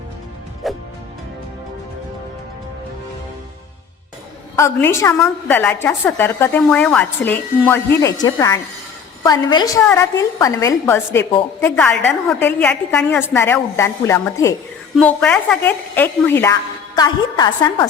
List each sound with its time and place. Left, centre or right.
0.6 s music: centre
4.5 s a woman's voice: centre